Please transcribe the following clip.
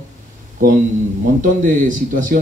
Con un montón de situaciones.